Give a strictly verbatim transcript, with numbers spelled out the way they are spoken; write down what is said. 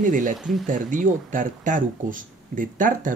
Del latín tardío tartarucos, de tártaro.